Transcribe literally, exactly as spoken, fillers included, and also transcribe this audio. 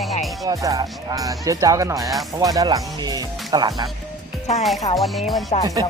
ยังไง ก็จะอ่าเจียวจ้าวกันหน่อยนะเพราะว่าด้านหลังมีตลาดนัด ใช่ค่ะ วันนี้วันจันทร์เรา